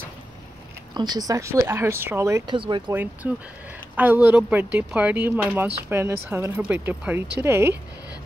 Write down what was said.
And she's actually at her stroller because we're going to a little birthday party. My mom's friend is having her birthday party today.